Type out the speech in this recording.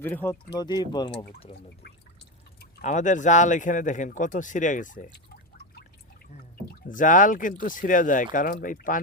বৃহৎ নদী ব্রহ্মপুত্র নদী। আমাদের জাল এখানে দেখেন কত ছিঁড়ে গেছে। জাল কিন্তু ছিঁড়ে যায়, কারণ এই পানি।